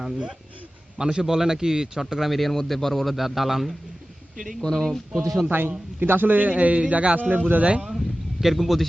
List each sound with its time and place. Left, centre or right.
0.9 s a man's voice: centre
2.3 s a man's voice: centre
4.6 s speech: centre
5.5 s a man's voice: right
6.5 s a man's voice: right
7.2 s a man's voice: right
7.9 s speech: centre